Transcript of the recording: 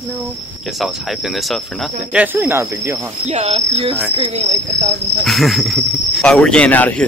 No. Guess I was hyping this up for nothing. Yeah, it's really not a big deal, huh? Yeah, you were screaming like 1,000 times. All right, we're getting out of here.